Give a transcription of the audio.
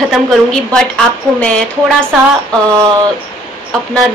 ख़त्म करूँगी, बट आपको मैं थोड़ा सा अपना।